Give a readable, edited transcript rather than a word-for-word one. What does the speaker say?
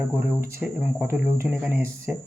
গড়ে উঠছে এবং কত লোকজন এখানে এসছে।